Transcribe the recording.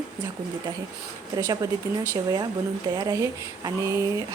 झाकून देत आहे. तर अशा पद्धतीनं शेवया बनवून तयार आहे आणि.